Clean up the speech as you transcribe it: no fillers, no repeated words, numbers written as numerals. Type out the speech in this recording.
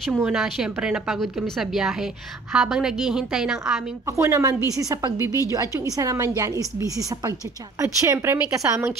Muna, syempre napagod kami sa biyahe habang naghihintay ng aming, ako naman busy sa pagbibideo at yung isa naman dyan is busy sa pagchat. At syempre may kasamang